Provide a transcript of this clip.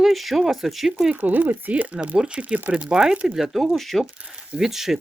Що вас очікує, коли ви ці наборчики придбаєте для того, щоб відшити.